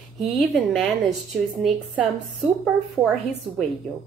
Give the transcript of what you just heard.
He even managed to sneak some super for his whale.